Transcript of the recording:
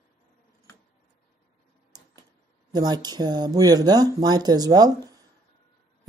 Demak, bu yerda might as well.